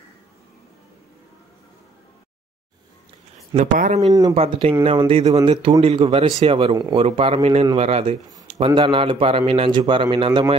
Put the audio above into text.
இந்த பாறை மீன் பார்த்துட்டிங்கன்னா வந்து இது வந்து தூண்டிலுக்கு வரிசையாக வரும். ஒரு பாறை மீனுன்னு வராது. வந்தால் 4 பாறை மீன், 5 பாறை மீன் அந்த மாதிரி.